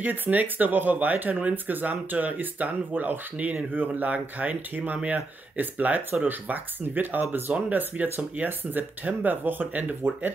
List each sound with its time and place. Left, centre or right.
0.0 s speech: right